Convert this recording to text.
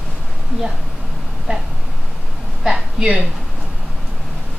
一 back back 完。